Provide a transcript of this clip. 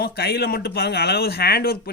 கையில மட்டும் பாருங்க, அழகா ஒரு ஹேண்ட் ஒர்க்.